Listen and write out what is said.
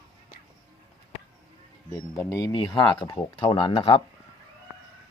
เด่นวันนี้มี 5 กับ 6 เท่านั้นนะครับ